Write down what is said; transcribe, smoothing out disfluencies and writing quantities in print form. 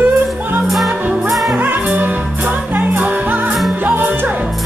One like a rat. Someday I'll find your trail.